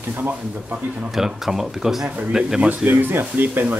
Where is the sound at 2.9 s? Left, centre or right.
Right.